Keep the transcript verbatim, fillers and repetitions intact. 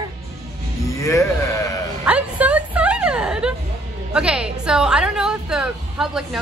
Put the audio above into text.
Yeah. I'm so excited. Okay, so I don't know if the public knows.